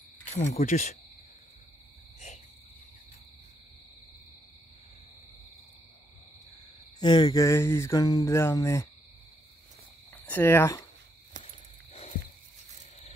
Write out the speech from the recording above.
Come on, gorgeous. There we go, he's gone down there. See ya.